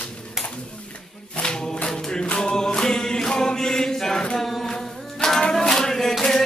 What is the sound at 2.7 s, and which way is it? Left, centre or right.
Chant, centre.